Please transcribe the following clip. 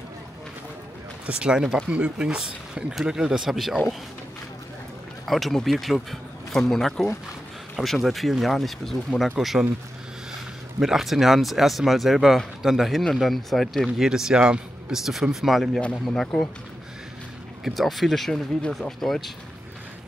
Das kleine Wappen übrigens im Kühlergrill, das habe ich auch. Automobilclub von Monaco. Habe ich schon seit vielen Jahren. Ich besuche Monaco schon mit 18 Jahren das erste Mal selber dann dahin und dann seitdem jedes Jahr bis zu 5 Mal im Jahr nach Monaco. Gibt es auch viele schöne Videos auf Deutsch.